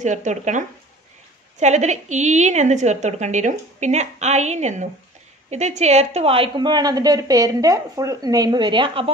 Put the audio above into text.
ചേർത്ത് കൊടുക്കണം. ചിലതിൽ ഈൻ എന്ന് ചേർത്ത് കൊടുക്കേണ്ടി വരും, പിന്നെ ഐൻ എന്നും. ഇത് ചേർത്ത് വായിക്കുമ്പോഴാണ് അതിന്റെ ഒരു പേരിന്റെ ഫുൾ നെയിം വരിക. അപ്പോൾ